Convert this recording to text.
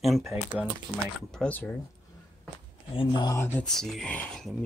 Impact gun for my compressor. And let's see, let me